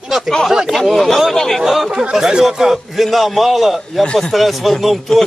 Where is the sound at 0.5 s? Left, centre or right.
Centre.